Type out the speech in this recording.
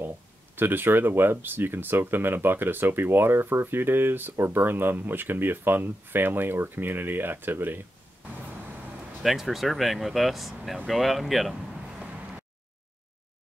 To destroy the webs, you can soak them in a bucket of soapy water for a few days, or burn them, which can be a fun family or community activity. Thanks for surveying with us. Now go out and get them.